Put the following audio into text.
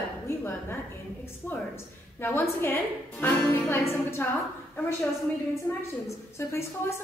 We learned that in Explorers. Now once again, I'm going to be playing some guitar and Rochelle's going to be doing some actions. So please follow some.